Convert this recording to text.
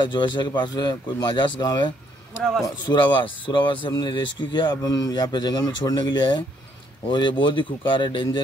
जोशा के पास में कोई माजास गांव है, सुरावास से हमने रेस्क्यू किया। अब हम यहाँ पे जंगल में छोड़ने के लिए आए और ये बहुत ही खूंखार है, डेंजर।